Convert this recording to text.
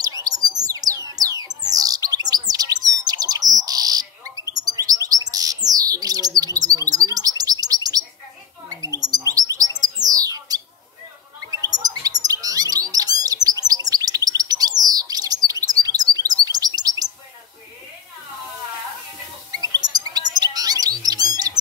(no speech)